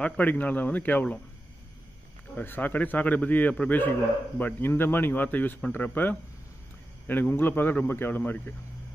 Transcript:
சாக்கடைக்குனால தான் வந்து கேவலம். சாக்கடை பற்றி அப்புறம் பேசிக்குவோம். பட் இந்த மாதிரி நீங்கள் வார்த்தை யூஸ் பண்ணுறப்ப எனக்கு உங்களை பார்க்க ரொம்ப கேவலமாக இருக்குது.